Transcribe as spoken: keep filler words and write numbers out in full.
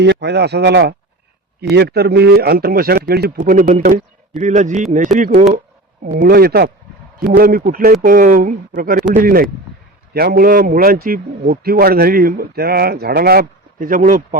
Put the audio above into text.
एक फायदा असा झाला की एकतर मी आंतरमशागत केळीची पूर्णपणे बंद केली. केळीला जी नैसर्गिक अ, मुळं येतात, ही मुळं मी कुठल्याही प प्रकारे तोडलेली नाही. त्यामुळं मुळांची मोठी वाढ झाली त्या झाडाला. त्याच्यामुळं. पा.